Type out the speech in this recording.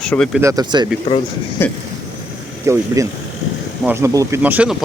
Що ви підете в цей бік, правда? Ой, блін. Можна було під машину.